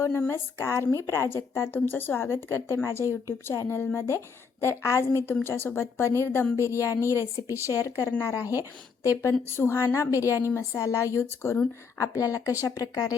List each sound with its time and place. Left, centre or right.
0.3 s a woman's voice: left
8.3 s speech: left
9.5 s a woman's voice: left